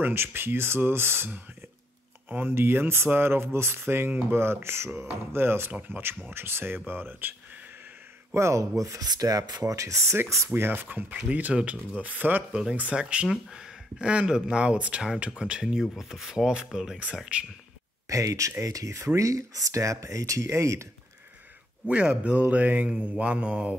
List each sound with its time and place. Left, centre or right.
0.0 s speech: right
8.4 s speech: right
10.5 s speech: right; by 17.5 s centre
18.0 s speech: right
21.8 s speech: centre